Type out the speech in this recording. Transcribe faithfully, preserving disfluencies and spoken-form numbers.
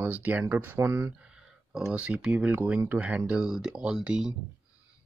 The Android phone uh, C P U will going to handle the, all the